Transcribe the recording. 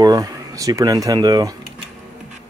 Super Nintendo.